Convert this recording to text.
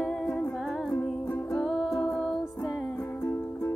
By me, oh, stand.